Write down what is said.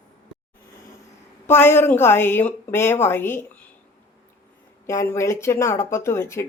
പയറും കായയും വേവായി. ഞാൻ വെളിച്ചെണ്ണ അടപ്പത്ത് വെച്ചിട്ട്.